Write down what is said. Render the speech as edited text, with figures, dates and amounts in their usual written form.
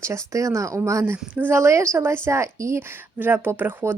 Частина у мене залишилася, і вже по приходу.